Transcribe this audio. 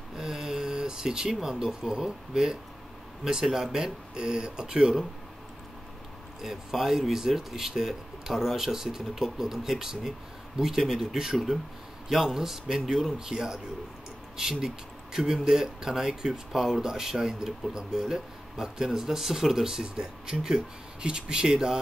Seçeyim Wand of Vohu ve mesela ben atıyorum Fire Wizard işte Tarraxa setini topladım hepsini. Bu iteme de düşürdüm. Yalnız ben diyorum ki ya diyorum şimdi kübümde Kanai Cubes Power'da aşağı indirip buradan böyle baktığınızda sıfırdır sizde. Çünkü hiçbir şey daha.